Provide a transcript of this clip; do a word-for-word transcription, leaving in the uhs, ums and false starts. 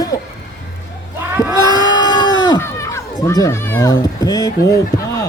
와! 선재. 아, 배고파.